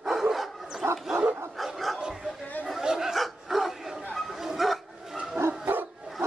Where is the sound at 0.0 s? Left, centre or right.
Centre.